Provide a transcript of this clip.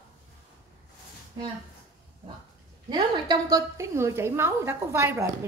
Nha. Đó. Nếu mà trong cái người chảy máu người ta có virus.